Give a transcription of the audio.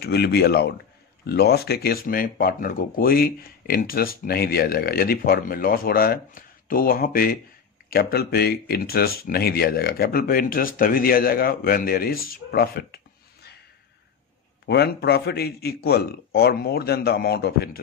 Will be allowed. Loss के case में partner को कोई इंटरेस्ट नहीं दिया जाएगा। यदि फर्म में लॉस हो रहा है तो वहां पे कैपिटल पे इंटरेस्ट नहीं दिया जाएगा। कैपिटल पे इंटरेस्ट तभी दिया जाएगा when there is profit. When profit is equal or more than the amount of interest.